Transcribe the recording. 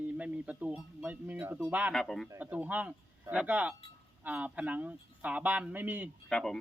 ไม่มีประตูไม่มีประตูบ้าน ครับผม ประตูห้อง แล้วก็ผนังฝาบ้านไม่มี ครับผม